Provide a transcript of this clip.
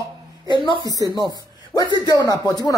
Enough is enough. Wetin dey una body? Una.